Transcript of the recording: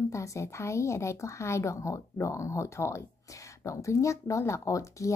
Chúng ta sẽ thấy ở đây có hai đoạn hội thoại. Đoạn thứ nhất đó là.